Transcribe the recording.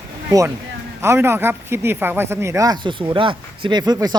พวนเอาพี่น้องครับ คลิปนี้ฝากไว้สักนิดเด้อสู้ๆเด้อสิไปฝึกไปซ้อม